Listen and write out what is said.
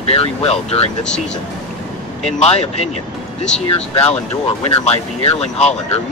Very well during that season. In my opinion, this year's Ballon d'Or winner might be Erling Haaland or.